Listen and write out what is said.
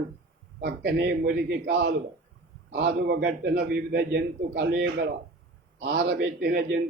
పక్కనే మురికి కాలువ, కాలువ గట్టున వివిధ జంతు కళేబర, ఆరబెట్టిన జంతు.